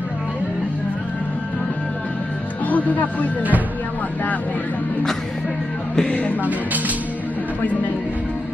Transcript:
Oh, they got poison ivy. I want that one. I love it. Poison ivy.